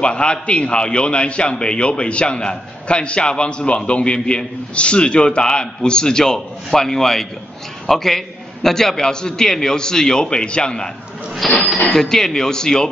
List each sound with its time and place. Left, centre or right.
0.0 s a man's voice: centre
11.4 s a man's voice: centre
11.9 s a man's voice: centre